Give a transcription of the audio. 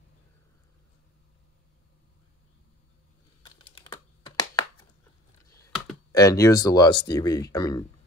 And here's the last DVD, I mean,